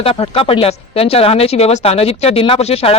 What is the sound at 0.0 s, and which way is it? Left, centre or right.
Speech, left.